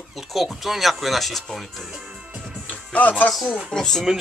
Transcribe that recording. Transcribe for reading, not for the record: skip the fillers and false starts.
отколкото на някои наши изпълнители? Това е хубав въпрос.